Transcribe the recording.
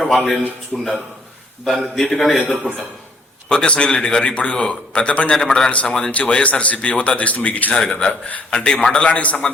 వాళ్ళు ఎన్నుకున్నారు, దాన్ని ధీటుగానే ఎదుర్కొంటాం. ఓకే సునీల్ రెడ్డి గారు, ఇప్పుడు పెద్దపంజాణి మండలానికి సంబంధించి వైఎస్ఆర్సీపీ యువత అధ్యక్షుడు మీకు ఇచ్చినారు కదా, అంటే ఈ మండలానికి సంబంధించి.